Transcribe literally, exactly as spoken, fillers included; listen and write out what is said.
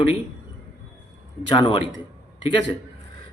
জানুয়ারিতে, ঠিক আছে?